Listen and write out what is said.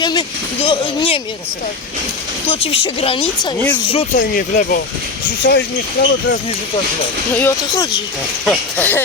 Idziemy do Niemiec, tak. Tu oczywiście granica Nie jest. zrzucaj mnie w lewo. Zrzucałeś mnie w prawo, teraz mnie rzucasz w lewo. No i o to chodzi.